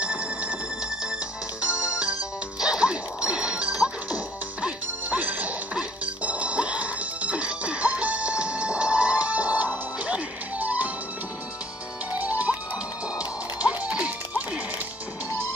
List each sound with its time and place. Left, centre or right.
0.0 s music: right
1.6 s music: right
12.1 s music: right
13.7 s music: right